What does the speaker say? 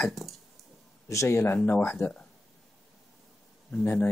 جاية لعندنا واحدة من هنا.